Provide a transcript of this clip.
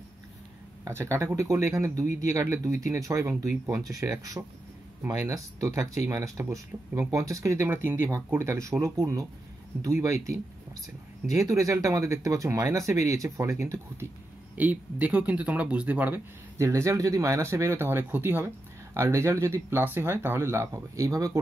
আচ্ছা, কাটাকুটি করলে এখানে 2 দিয়ে কাটলে 2 3 6 এবং 2 50-এ 100, মাইনাস তো থাকছে, এই মাইনাসটা বসলো, এবং 50কে যদি আমরা 3 দিয়ে ভাগ করি তাহলে 16.2/3% হয়। যেহেতু রেজাল্ট আমাদের দেখতে পাচ্ছ মাইনাসে বেরিয়েছে, ফলে কিন্তু ক্ষতি। এই দেখেও কিন্তু তোমরা বুঝতে পারবে যে রেজাল্ট যদি মাইনাসে বেরোয় তাহলে ক্ষতি হবে, আর রেজাল্ট যদি প্লাসে হয় তাহলে লাভ হবে। এইভাবে।